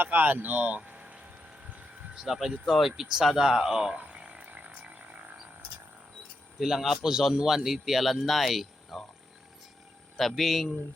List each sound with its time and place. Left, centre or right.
0.0 s speech: right
2.1 s speech: centre
3.9 s a sound: right
6.6 s speech: centre
10.2 s speech: centre